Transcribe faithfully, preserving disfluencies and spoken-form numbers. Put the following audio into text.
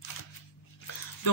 Donc,